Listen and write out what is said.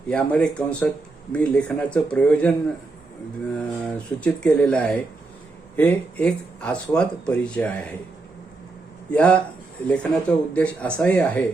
यामध्ये कंसात मी लेखनाचं प्रयोजन सूचित केलेलं आहे. हे एक आस्वाद परिचय आहे. या लेखनाचा उद्देश असाही आहे.